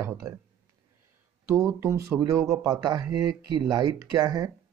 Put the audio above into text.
होता है। तो तुम सभी लोगों को पता है कि लाइट क्या है।